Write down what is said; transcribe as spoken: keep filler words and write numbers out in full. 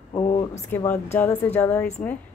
और उसके बाद ज़्यादा से ज़्यादा इसमें।